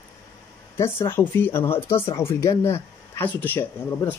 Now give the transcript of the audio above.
تسرح في الجنة حيث تشاء، يعني ربنا.